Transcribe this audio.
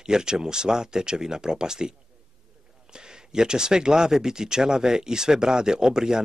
Jer će mu sva tečevina propasti. Jer će sve glave biti ćelave i sve brade obrijane.